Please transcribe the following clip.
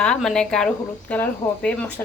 মানে গাঢ় হলুদ কালার হবে মশলা।